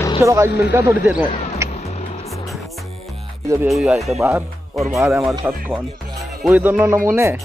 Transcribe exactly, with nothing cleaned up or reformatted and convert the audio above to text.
चलो गाइस मिलते हैं थोड़ी देर में। अभी अभी आए थे बाहर, और बाहर है हमारे साथ कौन, वही दोनों नमूने।